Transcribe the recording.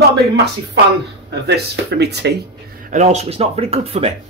Not a big massive fan of this for me tea, and also it's not very good for me.